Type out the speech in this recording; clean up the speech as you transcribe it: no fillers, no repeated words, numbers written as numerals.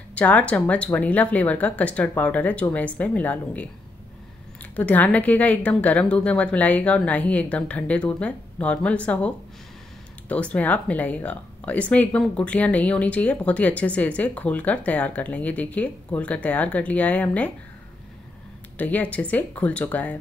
4 चम्मच vanilla flavour का custard powder है जो मैं इसमें मिला लूँगी। तो ध्यान रखिएगा एकदम गर्म दूध में मत मिलाइएगा और ना ही एकदम ठंडे दूध में, नॉर्मल सा हो तो उसमें आप मिलाइएगा। और इसमें एकदम गुठलियाँ नहीं होनी चाहिए, बहुत ही अच्छे से इसे खोल कर तैयार कर लेंगे। देखिए खोल कर तैयार कर लिया है हमने, तो ये अच्छे से खुल चुका है।